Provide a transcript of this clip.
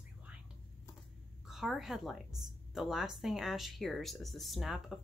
Rewind. Car headlights. The last thing Ash hears is the snap of